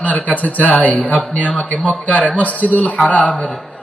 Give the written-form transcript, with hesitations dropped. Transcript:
আপনার কাছে চাই, আপনি আমাকে মক্কার মসজিদুল হারামের।